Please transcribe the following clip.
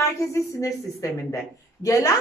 Merkezi sinir sisteminde gelen